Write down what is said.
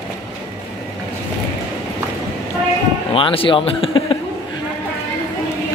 Mana sih Om?